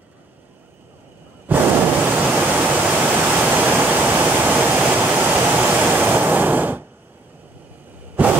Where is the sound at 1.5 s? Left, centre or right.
Right.